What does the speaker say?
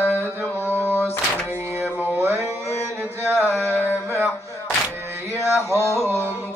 مسلم والدمع فيهم.